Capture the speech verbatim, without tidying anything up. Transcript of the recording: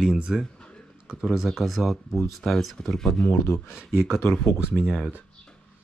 Линзы, которые заказал, будут ставиться, которые под морду и которые фокус меняют.